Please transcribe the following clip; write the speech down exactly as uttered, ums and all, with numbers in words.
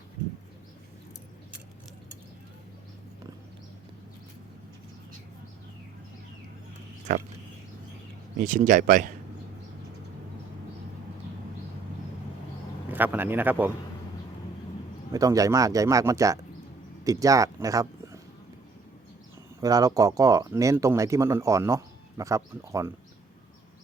ครับ มีชิ้นใหญ่ไป นะครับขนาดนี้นะครับผม ไม่ต้องใหญ่มากใหญ่มากมันจะ ติดยากนะครับ เวลาเรากรอกก็เน้นตรงไหนที่มันอ่อนๆเนาะนะครับอ่อนๆ